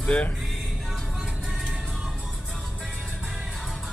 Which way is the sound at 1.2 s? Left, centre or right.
Centre.